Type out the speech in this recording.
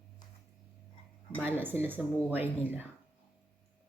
Bahala sila sa buhay nila.